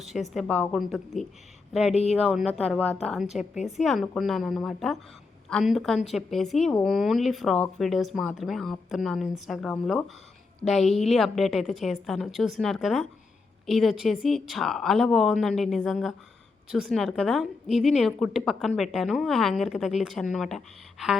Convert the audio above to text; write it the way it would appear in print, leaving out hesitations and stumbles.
చేస్తే బాగుంటుంది రెడీగా ఉన్న తర్వాత అని చెప్పేసి అనుకున్నాను అనమాట. అందుకని చెప్పేసి only frock videos మాత్రమే ఆపుతున్నాను ఇన్స్టాగ్రామ్లో. డైలీ అప్డేట్ అయితే చేస్తాను. చూస్తున్నారు కదా, ఇది వచ్చేసి చాలా బాగుందండి నిజంగా. చూస్తున్నారు కదా, ఇది నేను కుట్టి పక్కన పెట్టాను, హ్యాంగర్కి తగిలించాను అనమాట.